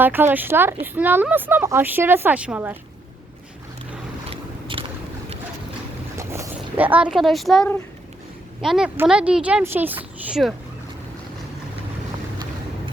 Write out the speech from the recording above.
Arkadaşlar üstüne alınmasın ama aşırı saçmalar. Ve arkadaşlar yani buna diyeceğim şey şu.